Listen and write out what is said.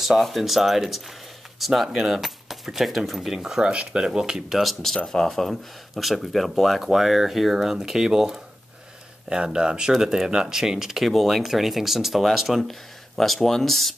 Soft inside. It's not gonna protect them from getting crushed, but it will keep dust and stuff off of them. Looks like we've got a black wire here around the cable, and I'm sure that they have not changed cable length or anything since the last ones.